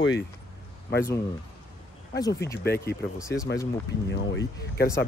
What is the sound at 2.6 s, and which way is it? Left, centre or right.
Speech, left.